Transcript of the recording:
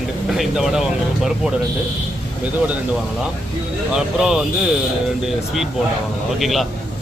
இந்த வடை வாங்கணும், பருப்பு வடை 2, மெது வடை 2 வாங்கலாம். அப்புறம் வந்து 2 ஸ்வீட் போண்டா வாங்கலாம். ஓகேங்களா?